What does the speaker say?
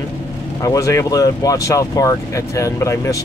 I was able to watch South Park at 10, but I missed